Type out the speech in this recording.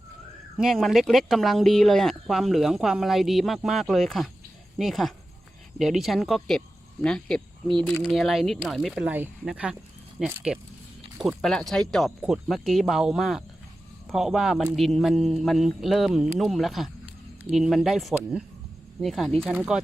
แง่งมันเล็กๆกำลังดีเลยอะความเหลืองความอะไรดีมากๆเลยค่ะ นี่ค่ะ เดี๋ยวดิฉันก็เก็บนะ เก็บมีดินมีอะไรนิดหน่อยไม่เป็นไรนะคะ เนี่ยเก็บ ขุดไปละใช้จอบขุดเมื่อกี้เบามาก เพราะว่ามันดินมันเริ่มนุ่มแล้วค่ะ ดินมันได้ฝน นี่ค่ะ ดิฉันก็